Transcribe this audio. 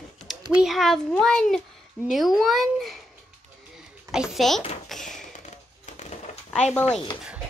We have one new one, I think. I believe.